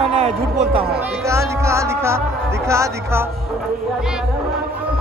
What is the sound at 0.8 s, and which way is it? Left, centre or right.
Speech, centre.